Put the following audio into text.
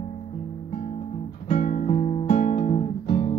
(no speech)